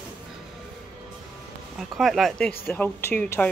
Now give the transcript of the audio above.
I quite like this, the whole two-tone.